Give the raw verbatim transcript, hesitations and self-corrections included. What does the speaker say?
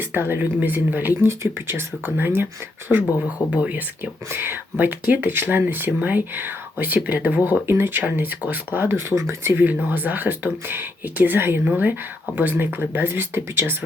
Стали людьми з інвалідністю під час виконання службових обов'язків, батьки та члени сімей осіб рядового і начальницького складу служби цивільного захисту, які загинули або зникли безвісти під час.